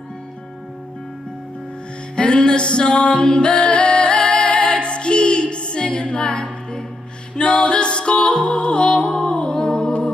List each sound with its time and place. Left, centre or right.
2.1 s music: left
4.7 s music: left